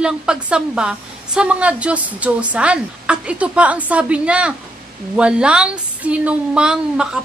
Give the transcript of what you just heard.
Pagsamba sa mga Diyos-Diyosan. At ito pa ang sabi niya, walang sinumang